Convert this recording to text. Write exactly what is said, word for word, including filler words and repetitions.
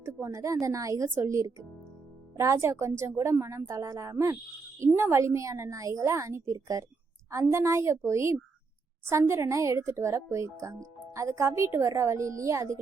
போனதை அந்த நாய்கள் சொல்லியிருக்கு. ராஜா கொஞ்சம் கூட மனம் தளராம இன்னும் வலிமையான நாய்களை அனுப்பியிருக்காரு. அந்த நாய்கள் போய் சந்திரனை எடுத்துட்டு வர போயிருக்காங்க. அது கவ்விட்டு வர்ற வழியிலேயே அதுக்கு.